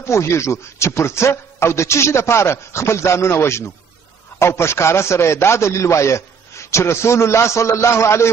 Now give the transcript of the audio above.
پوهیږو چې پر څه او د څه شي دپاره خپل ځانونه وژنو. او په ښکاره سره یې دا دلیل وایه چې رسول الله صلی الله علیه.